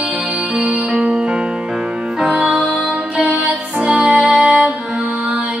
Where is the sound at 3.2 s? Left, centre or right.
Right.